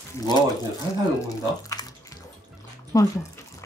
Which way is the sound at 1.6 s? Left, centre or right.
Centre.